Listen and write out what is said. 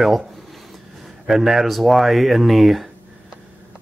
And that is why in the